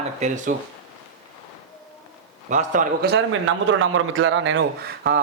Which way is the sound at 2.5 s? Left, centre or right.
Right.